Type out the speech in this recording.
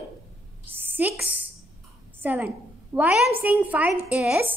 6, 7. Why I'm saying 5 is,